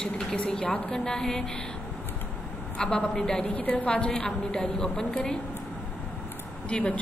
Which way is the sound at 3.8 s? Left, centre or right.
Left.